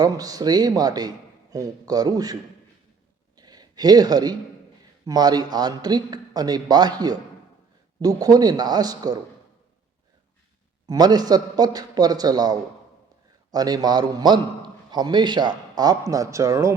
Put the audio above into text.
પરમ શ્રેય માટે હું કરું છું. હે હરિ, મારી આંતરિક અને બાહ્ય દુઃખોને નાશ કરો, મને સત્પથ પર ચલાવો અને મારું મન હંમેશા આપના ચરણો.